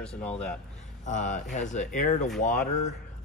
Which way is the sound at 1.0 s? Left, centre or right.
Left.